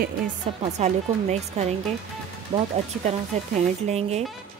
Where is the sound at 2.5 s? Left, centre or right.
Centre.